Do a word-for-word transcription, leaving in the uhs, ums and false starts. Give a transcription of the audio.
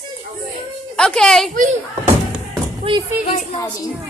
Okay. We, we finished last night.